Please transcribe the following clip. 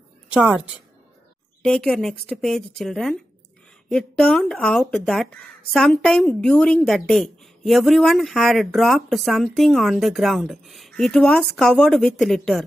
Charge. Take your next page, children. It turned out that sometime during the day, everyone had dropped something on the ground. It was covered with litter.